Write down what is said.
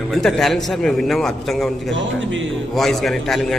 ఇంత talent sir, మేము విన్నాము, అద్భుతంగా ఉంది కదా వాయిస్ కానీ టాలెంట్ కానీ.